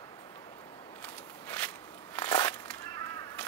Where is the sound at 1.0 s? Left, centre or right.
Centre.